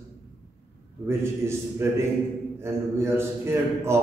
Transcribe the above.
which is spreading and we are scared of.